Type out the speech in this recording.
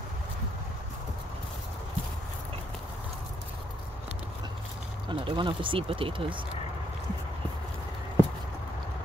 Another one of the seed potatoes.